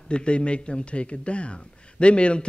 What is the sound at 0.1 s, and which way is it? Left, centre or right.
A man's voice, left.